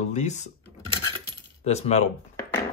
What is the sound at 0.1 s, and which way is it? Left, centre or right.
Speech, left.